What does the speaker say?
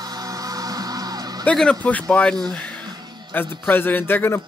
They're going to push Biden as the president. They're going to